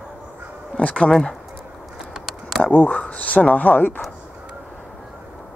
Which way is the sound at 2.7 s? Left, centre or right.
Left.